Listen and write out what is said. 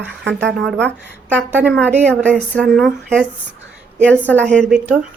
ಅಂತ ನೋಡುವ. ಪ್ರಾರ್ಥನೆ ಮಾಡಿ ಅವರ ಹೆಸರನ್ನು 7 ಸಲ ಹೇಳಿಬಿಟ್ಟು.